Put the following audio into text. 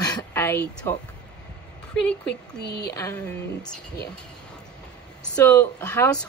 I talk pretty quickly and yeah. So house.